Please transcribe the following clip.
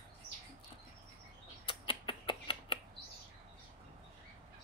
(no speech)